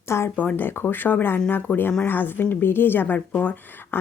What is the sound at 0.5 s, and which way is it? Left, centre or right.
Speech, left.